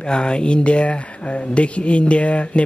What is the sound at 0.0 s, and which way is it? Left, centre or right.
Speech, left.